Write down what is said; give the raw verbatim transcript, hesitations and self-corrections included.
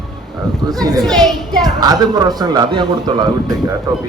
അത് സീനില്ല, അത് പ്രശ്നമില്ല, അത് ഞാൻ കൊടുത്തോളാം, അത് വിട്ടേക്ക് ആ ടോപ്പിക്.